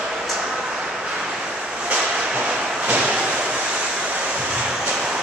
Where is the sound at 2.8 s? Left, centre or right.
Right.